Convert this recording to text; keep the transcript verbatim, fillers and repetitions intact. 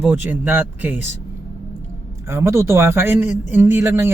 Voge in that case, uh, matutuwa ka and hindi lang nangyari.